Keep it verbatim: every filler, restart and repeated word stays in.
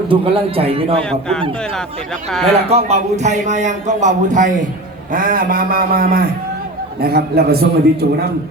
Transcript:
ทุกกำลังใจพี่น้องขอบคุณ เต้ยลาเสร็จแล้วค่ะ ในละกล้องบาบูไทยมายังกล้องบาบูไทยอ่ามามามามานะครับ แล้วก็ส่งให้พี่จูน้ำ